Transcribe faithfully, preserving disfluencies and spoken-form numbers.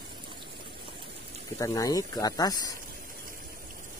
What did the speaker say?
Kita naik ke atas.